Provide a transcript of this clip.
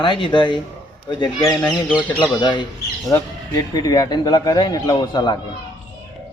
બનાવી દીધા છે, કોઈ જગ્યાએ નહીં. જો કેટલા બધા છે, બધા ફીટ ફીટ વેટીને પેલા કરે ને એટલા ઓછા લાગે.